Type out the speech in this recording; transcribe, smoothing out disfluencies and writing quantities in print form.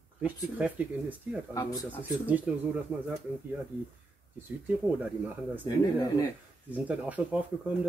richtig kräftig investiert. Also das ist jetzt nicht nur so, dass man sagt, irgendwie, ja, die Südtiroler, die machen das nicht. Nee. Die sind dann auch schon drauf gekommen,